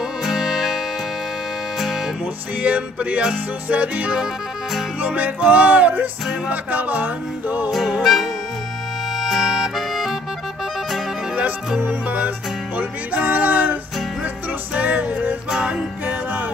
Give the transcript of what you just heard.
Como siempre ha sucedido, lo mejor se va acabando. En las tumbas olvidadas, nuestros seres van quedando.